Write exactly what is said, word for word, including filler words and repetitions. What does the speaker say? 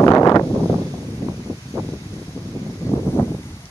(no speech)